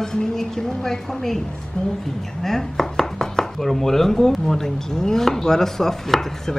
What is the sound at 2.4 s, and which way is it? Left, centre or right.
Chopping, centre.